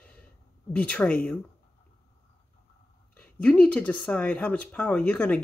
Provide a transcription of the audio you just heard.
betray you. You need to decide how much power you're going to